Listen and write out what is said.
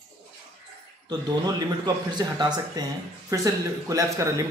तो दोनों लिमिट को आप फिर से हटा सकते हैं, फिर से कोलैप्स कर लिमिट।